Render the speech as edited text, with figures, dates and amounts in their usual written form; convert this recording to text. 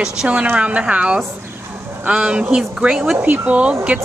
Just chilling around the house. He's great with people, gets